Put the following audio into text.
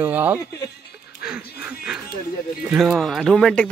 हो आप। हाँ, रोमांटिक।